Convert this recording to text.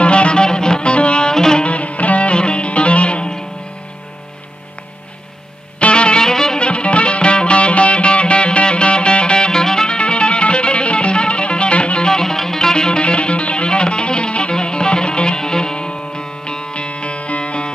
(no speech)